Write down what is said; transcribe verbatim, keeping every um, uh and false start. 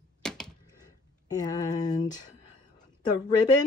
And the ribbon.